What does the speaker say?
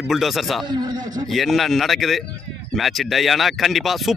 புல்டோசர்ஸா? என்ன நடக்குது? Match tie ஆனா கண்டிப்பா.